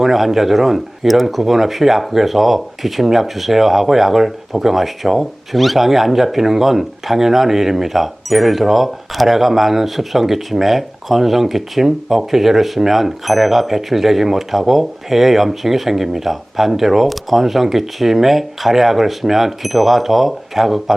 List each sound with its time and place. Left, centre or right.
0.0 s speech: centre